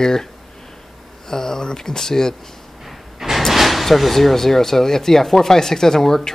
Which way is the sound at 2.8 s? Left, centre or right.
Centre.